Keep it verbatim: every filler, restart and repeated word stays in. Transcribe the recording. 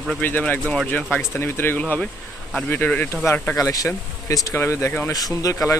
আপনারা পেয়ে যাবেন একদম অরিজিনাল পাকিস্তানি ভিতরে এগুলো হবে। আর এটা এটা হবে আরেকটা collection, paste colour দেখেন অনেক সুন্দর কালার।